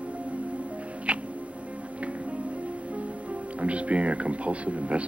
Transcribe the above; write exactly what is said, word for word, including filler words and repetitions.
I'm just being a compulsive investigator.